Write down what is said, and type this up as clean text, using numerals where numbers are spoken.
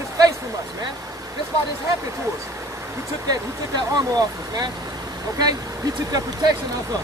His face from us, man. That's why this happened to us. He took that armor off us, man. Okay? He took that protection off us.